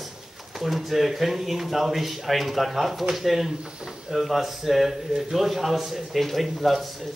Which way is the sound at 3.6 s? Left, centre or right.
Centre.